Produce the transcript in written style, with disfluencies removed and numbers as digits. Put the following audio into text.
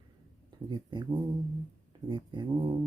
두 개 빼고, 두 개 빼고.